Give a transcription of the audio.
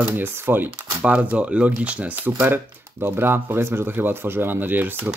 Jest z folii. Bardzo logiczne, super. Dobra, powiedzmy, że to chyba otworzyłem, mam nadzieję, że wszystko.